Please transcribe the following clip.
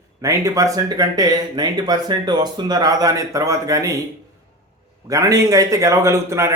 90% కంటే 90% వస్తుందా రాదా అనే తర్వాత కానీ గణనీయంగా అయితే గెలవగలుగుతున్నారు.